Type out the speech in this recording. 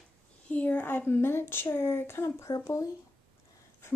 Here I have a miniature, kind of purpley from